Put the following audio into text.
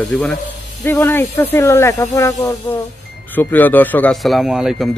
জীবনে? জীবনে ইচ্ছা ছিল লেখাপড়া করব। সুপ্রিয় দর্শক, আসসালামু আলাইকুম।